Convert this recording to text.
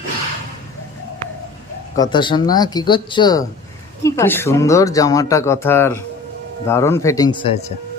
কথা শোনা, কি করছো? কি সুন্দর জামাটা কথার, দারুণ ফিটিংস হয়েছে।